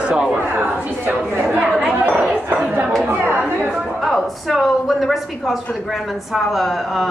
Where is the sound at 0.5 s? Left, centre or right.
Right.